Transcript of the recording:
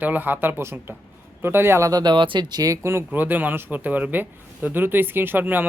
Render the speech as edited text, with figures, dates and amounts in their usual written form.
এটা হলো হাতার পোষণটা, টোটালি আলাদা দেওয়া আছে, যে কোনো গ্রোথের মানুষ পড়তে পারবে। তো দ্রুত স্ক্রিনশট নিয়ে।